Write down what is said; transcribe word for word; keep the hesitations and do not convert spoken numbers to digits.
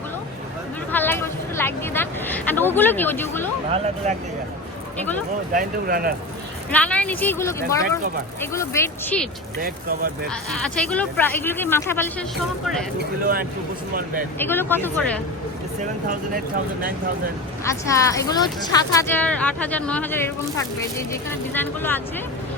এগুলো ভালো লাগে অবশ্যই লাইক দিয়ে দেন। এন্ড ওগুলো কি, ওই যেগুলো? ভালো লাগলে লাগবে। এগুলো? ও dining table runner. রানার নিচে এগুলো কি বড় বড়? Bed cover. এগুলো bedsheet. Bed cover, bed. আচ্ছা, এগুলো প্রা- এগুলো কি মাথা বালিশের সহ করে? Two pillow and two cushion, one bed. এগুলো কত করে? Seven thousand, eight thousand, nine thousand. আচ্ছা, এগুলো হচ্ছে সাত হাজার, আট হাজার, নয় হাজার এরকম থাকবে। যে যেখানে ডিজাইনগুলো আছে।